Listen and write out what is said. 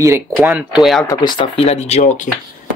Quanto è alta questa fila di giochi.